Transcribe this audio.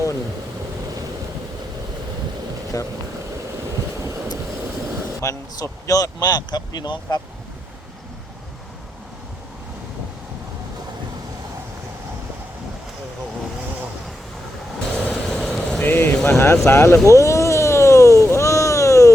น ครับ มันสุดยอดมากครับพี่น้องครับ โอ้โห นี่มหาศาลเลยโอ้ โอ้